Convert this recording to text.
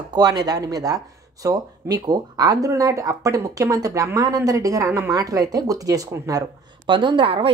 తక్కువ అనే దాని మీద. సో మీకు ఆంధ్రుల నాటి అప్పటి ముఖ్యమంత్రి బ్రహ్మానందరెడ్డి గారు అన్న మాటలు అయితే గుర్తు చేసుకుంటున్నారు. 1960.